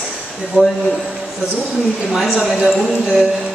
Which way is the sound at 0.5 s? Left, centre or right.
Right.